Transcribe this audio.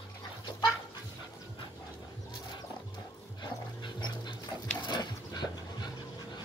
(no speech)